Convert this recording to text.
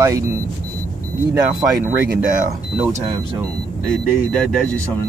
He not fighting Rigondeaux no time soon. That's just something.